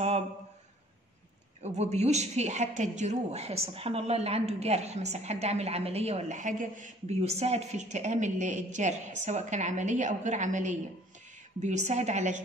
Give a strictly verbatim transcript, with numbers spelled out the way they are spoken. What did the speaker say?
وبيشفي حتى الجروح. سبحان الله، اللي عنده جرح مثلا، حد عامل عملية ولا حاجة، بيساعد في التئام الجرح سواء كان عملية أو غير عملية، بيساعد على.